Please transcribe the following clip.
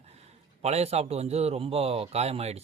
பழைய சாஃப்ட் வந்து ரொம்ப காயமாயிடுச்சு.